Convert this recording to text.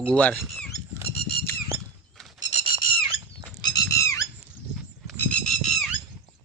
ગુવાર.